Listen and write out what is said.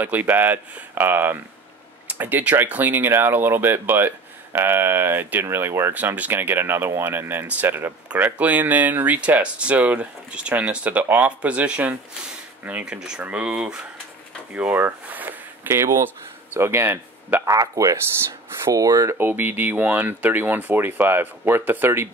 Likely bad. I did try cleaning it out a little bit, but it didn't really work, so I'm just going to get another one and then set it up correctly and then retest. So just turn this to the off position, and then you can just remove your cables. So again, the Aquos Ford OBD1 3145, worth the 30